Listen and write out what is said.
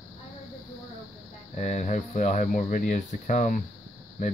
And hopefully I'll have more videos to come.